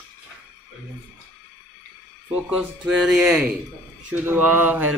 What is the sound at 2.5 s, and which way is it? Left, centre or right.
Speech, centre.